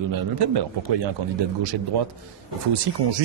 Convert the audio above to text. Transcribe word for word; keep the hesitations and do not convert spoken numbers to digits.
De Madame Le Pen, mais alors pourquoi il y a un candidat de gauche et de droite? Il faut aussi qu'on